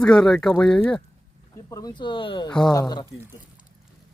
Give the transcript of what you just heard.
घर आहे का भैया हे? ते प्रवीणचं. हा. राहते तिथं.